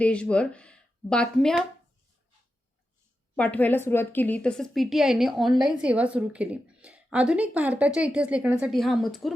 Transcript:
देशभर बातम्या पाठवायला सुरुवात केली. तसंच PTIने ऑनलाईन सेवा सुरू केली. आधुनिक भारताच्या इतिहास लेखनासाठी हा मजकूर.